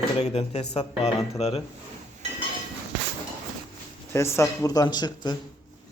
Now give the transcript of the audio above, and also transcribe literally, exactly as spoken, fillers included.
Giden tesisat bağlantıları. Tesisat buradan çıktı.